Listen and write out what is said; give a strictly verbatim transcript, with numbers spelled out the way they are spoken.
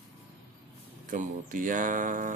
Kemudian.